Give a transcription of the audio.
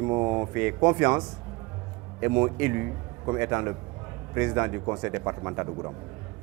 Ils m'ont fait confiance et m'ont élu comme étant le président du conseil départemental de Goudomp.